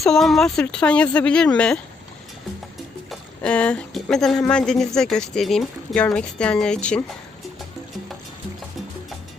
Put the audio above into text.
Olan varsa lütfen yazabilir mi? Gitmeden hemen denizde göstereyim görmek isteyenler için.